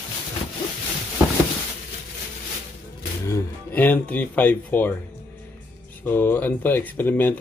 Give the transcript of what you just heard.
N354. So, ano to, experimental.